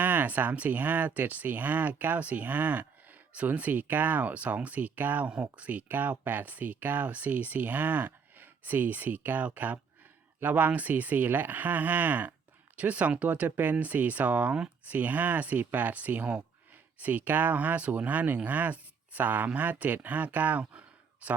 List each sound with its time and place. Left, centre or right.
0.0 s speech: right